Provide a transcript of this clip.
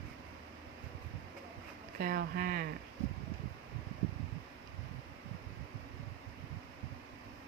95